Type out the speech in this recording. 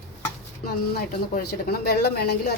നന്നായിട്ടൊന്ന് കുഴച്ചെടുക്കണം. വെള്ളം വേണമെങ്കിൽ.